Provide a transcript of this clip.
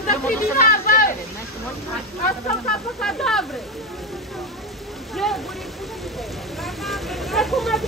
Dar criminal, bă! Asta ca pe cadavre! Acum.